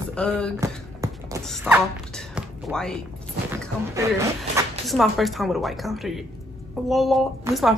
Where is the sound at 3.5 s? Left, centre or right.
Centre.